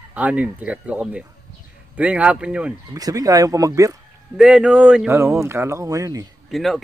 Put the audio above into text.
Anim, tigatlo kami. Tuwing hapon yun. Ibig sabihin, kaya mo pa mag-beer? Hindi, noon yun. Ano, kala ko ngayon eh.